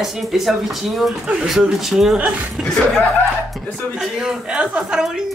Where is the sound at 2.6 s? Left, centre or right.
Centre.